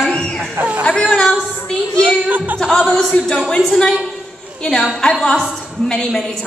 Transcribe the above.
Everyone else, thank you. To all those who don't win tonight, you know, I've lost many, many times.